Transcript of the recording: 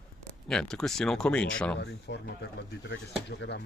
Niente, questi non cominciano. In forma per la D3 che si giocherà.